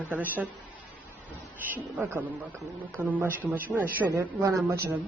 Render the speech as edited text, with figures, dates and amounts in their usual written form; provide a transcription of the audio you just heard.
Arkadaşlar. Şimdi bakalım bakalım bakalım başka maçıma. Şöyle Varane maçına.